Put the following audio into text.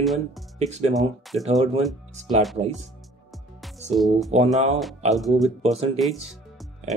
One, fixed amount. The third one is flat price. So for now, I'll go with percentage.